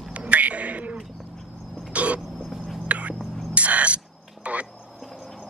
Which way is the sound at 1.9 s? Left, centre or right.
Right.